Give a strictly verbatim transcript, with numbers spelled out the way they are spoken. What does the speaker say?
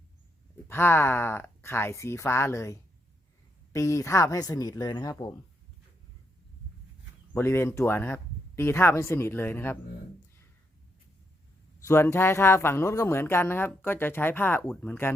ผ้าข่ายสีฟ้าเลย ตีทาบให้สนิทเลยนะครับผม บริเวณจั่วนะครับ ตีทาบให้สนิทเลยนะครับ ส่วนชายคาฝั่งนู้นก็เหมือนกันนะครับ ก็จะใช้ผ้าอุดเหมือนกัน